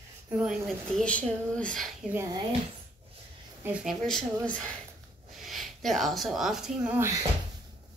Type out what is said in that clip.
We're going with these shoes, you guys. My favorite shoes. They're also off Temu.